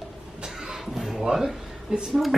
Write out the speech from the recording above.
What? It smells.